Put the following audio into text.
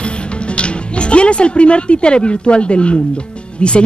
Y él es el primer títere virtual del mundo. Diseñado